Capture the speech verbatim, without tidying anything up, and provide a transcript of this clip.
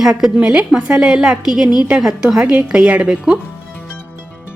ಹಾಕಿದ್ಮೇಲೆ ಮಸಾಲೆ ಎಲ್ಲ ಅಕ್ಕಿಗೆ ನೀಟಾಗಿ ಹತ್ತೋ ಹಾಗೆ ಕೈಯಾಡಬೇಕು.